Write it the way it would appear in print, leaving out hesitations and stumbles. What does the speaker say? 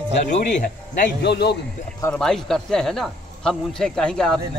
जरूरी है। नहीं, जो लोग फरमाइश करते हैं ना, हम उनसे कहेंगे आप।